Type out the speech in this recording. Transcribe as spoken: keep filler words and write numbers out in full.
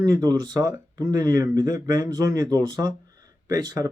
on yedi olursa bunu deneyelim bir de. B'miz on yedi olsa B çarpı.